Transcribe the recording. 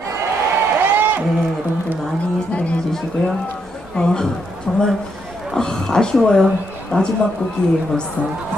네, 여러분들 많이 사랑해 주시고요. 정말 아쉬워요. 마지막 곡이에요, 벌써.